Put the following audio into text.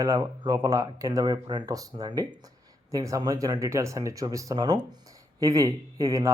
లోపల కింద వైపు రెంట్ వస్తుందండి. దీనికి సంబంధించిన డీటెయిల్స్ అన్ని చూపిస్తున్నాను. ఇది.